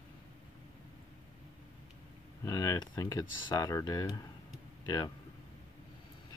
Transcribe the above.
I think it's Saturday. Yeah.